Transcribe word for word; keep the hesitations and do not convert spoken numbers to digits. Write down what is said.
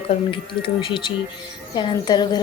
करून घेतली तुळशीची. त्यानंतर घर.